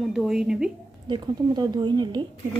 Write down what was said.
ମୁଁ ଧୋଇ ନେବି। ଦେଖନ୍ତୁ, ମୁଁ ତାକୁ ଧୋଇ ନେଲି। ଏବେ।